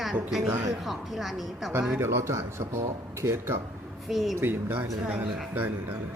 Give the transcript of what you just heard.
โอเค อันนี้ ได้ คือของที่ร้านนี้แต่ว่า อันนี้เดี๋ยวเราจ่ายเฉพาะเคสกับ ฟิล์ม ฟิล์มได้เลย ใช่ ได้เลย ค่ะ ได้เลยได้เลย